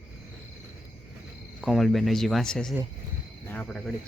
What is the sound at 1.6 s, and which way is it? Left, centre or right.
Speech, centre.